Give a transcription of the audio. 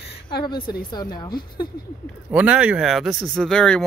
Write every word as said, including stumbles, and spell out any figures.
I'm from the city, so no. Well, now you have. This is the very